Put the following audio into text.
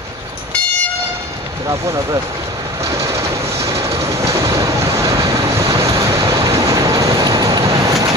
Era bună, bă.